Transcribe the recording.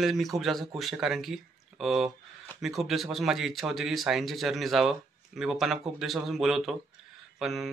मी खूप जास्त खुश आहे, कारण की मी खूप दिवसापासून माझी इच्छा होती की साईंच्या चरणी जावं. मी पप्पांना खूप दिवसापासून बोलवतो, पण.